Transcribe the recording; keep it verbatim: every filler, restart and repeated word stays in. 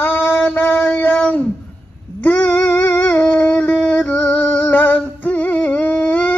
يهدي للتي.